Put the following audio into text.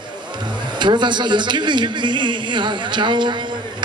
Professor Yekini ní Àjàó.